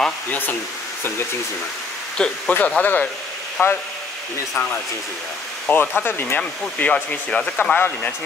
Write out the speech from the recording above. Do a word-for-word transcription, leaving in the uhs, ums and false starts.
啊？你要省整个清洗吗？对，不是它这个，它里面伤了清洗的。哦，它这里面不必要清洗了，这干嘛要里面清？